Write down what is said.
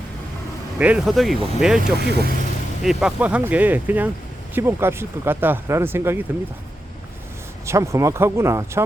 매일 허덕이고 매일 쫓기고 이 빡빡한 게 그냥 기본값일 것 같다라는 생각이 듭니다. 참 험악하구나. 참.